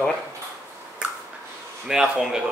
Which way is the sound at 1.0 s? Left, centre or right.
Centre.